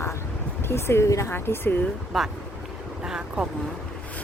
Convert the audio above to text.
ที่ซื้อนะคะที่ซื้อบัตร นะคะของ